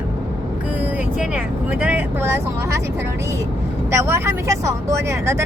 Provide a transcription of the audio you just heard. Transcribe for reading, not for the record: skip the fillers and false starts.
คืออย่างเช่นเนี่ยมันจะได้ตัวละ250แคลอรี่ แต่ว่าถ้ามีแค่ 2 ตัวเนี่ยเราจะ